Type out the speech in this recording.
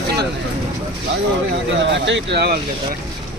అటు ఇటు రావాలి కదా.